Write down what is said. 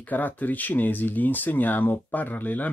I caratteri cinesi li insegniamo parallelamente.